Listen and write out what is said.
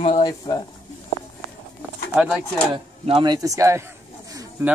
My life, I'd like to nominate this guy.